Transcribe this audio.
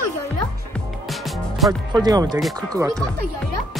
열려? 폴딩하면 되게 클 것 같아. 이것도 열려?